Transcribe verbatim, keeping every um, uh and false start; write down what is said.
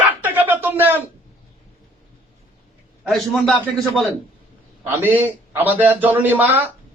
লাখ টাকা বেতন নেন। এই সুমন ভাই, আপনি কিছু বলেন। আমি আমাদের জননী মা।